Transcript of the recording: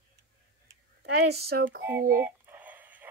That is so cool.